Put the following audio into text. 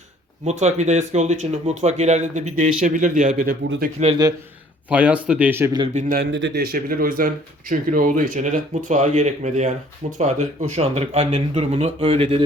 Mutfak bir de eski olduğu için mutfak ileride de bir değişebilir diye böyle buradakileri de fayans da değişebilir, bilmem ne de değişebilir. O yüzden çünkü olduğu için de mutfağa gerekmedi yani. Mutfağa da o şu anlık annenin durumunu öyle dedi.